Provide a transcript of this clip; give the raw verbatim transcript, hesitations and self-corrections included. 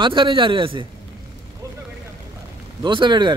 बात करने जा रहे हो ऐसे? दोस्त का वेट कर।